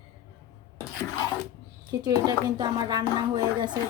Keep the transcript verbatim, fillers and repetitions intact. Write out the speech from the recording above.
খিচুড়িটা কিন্তু আমার রান্না হয়ে গেছে।